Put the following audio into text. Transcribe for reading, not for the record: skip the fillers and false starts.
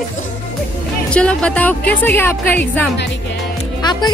चलो बताओ कैसा गया आपका एग्जाम? आपका?